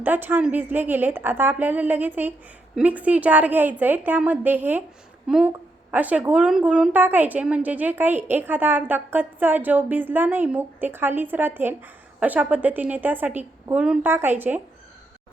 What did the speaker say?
छान भिजले गेलेत. आता आपल्याला लगेच एक मिक्सी जार घ्यायचं आहे, त्यामध्ये हे मूग असे घोळून घोळून टाकायचे, म्हणजे जे काही एखादा अर्धा कच्चा जो भिजला नाही मूग ते खालीच राहतील. अशा पद्धतीने त्यासाठी घोळून टाकायचे.